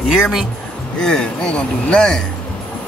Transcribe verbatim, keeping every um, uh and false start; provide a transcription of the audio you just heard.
You hear me? Yeah, they ain't gonna do nothing.